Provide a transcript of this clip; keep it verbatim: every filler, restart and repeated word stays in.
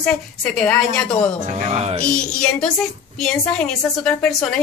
Se te daña todo. Ay. Y, y entonces piensas en esas otras personas.